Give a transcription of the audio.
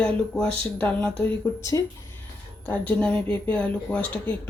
আলু কোয়াশের ডালনা তৈরি করছি। তার জন্য আমি পেঁপে আলু কোয়াশটাকে একটু